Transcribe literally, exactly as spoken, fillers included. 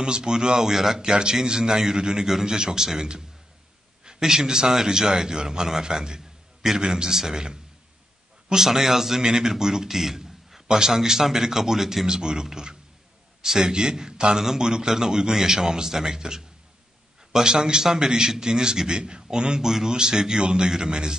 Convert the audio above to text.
Buyruğa uyarak gerçeğin izinden yürüdüğünü görünce çok sevindim. Ve şimdi sana rica ediyorum hanımefendi, birbirimizi sevelim. Bu sana yazdığım yeni bir buyruk değil, başlangıçtan beri kabul ettiğimiz buyruktur. Sevgi, Tanrı'nın buyruklarına uygun yaşamamız demektir. Başlangıçtan beri işittiğiniz gibi onun buyruğu sevgi yolunda yürümeniz.